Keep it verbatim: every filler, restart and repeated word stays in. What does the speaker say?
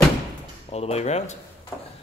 all the way around.